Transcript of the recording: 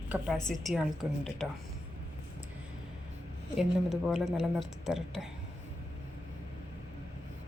Capacity ആൾക്കുണ്ട് കേട്ടോ. എന്നും ഇതുപോലെ നിലനിർത്തി തരട്ടെ.